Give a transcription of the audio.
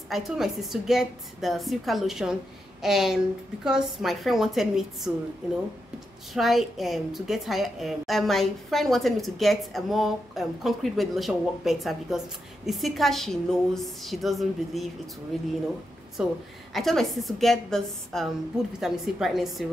I told my sister to get the Silka lotion, and because my friend wanted me to, you know, try to get higher, my friend wanted me to get a more concrete way the lotion will work better, because the Silka she knows, she doesn't believe it will really, you know. So I told my sister to get this Boot Vitamin C Brightening Serum.